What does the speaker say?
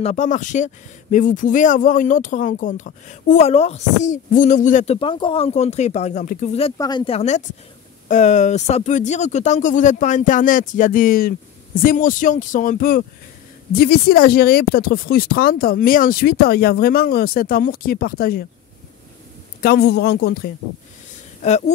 N'a pas marché, mais vous pouvez avoir une autre rencontre. Ou alors, si vous ne vous êtes pas encore rencontré, par exemple, et que vous êtes par Internet, ça peut dire que tant que vous êtes par Internet, il y a des émotions qui sont un peu difficiles à gérer, peut-être frustrantes, mais ensuite, il y a vraiment cet amour qui est partagé quand vous vous rencontrez. Ou